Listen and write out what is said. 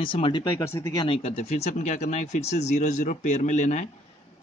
इससे मल्टीप्लाई कर सकते क्या नहीं करते। फिर से अपन क्या करना है, फिर से 0 0 पेयर में लेना है।